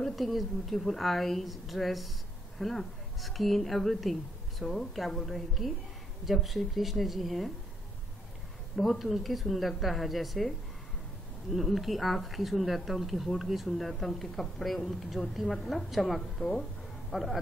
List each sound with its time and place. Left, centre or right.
0.0 s speech: centre
8.7 s speech: centre
11.5 s speech: centre